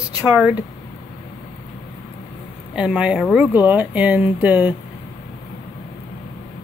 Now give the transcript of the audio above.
Chard and my arugula in the